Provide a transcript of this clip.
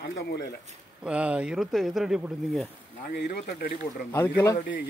அந்த மூலையில். எத்தனை அடி போட்டிருந்தீங்க? நாங்கள் 28 அடி போட்டிருந்தோம். அதுக்கெல்லாம்? 20 அடி.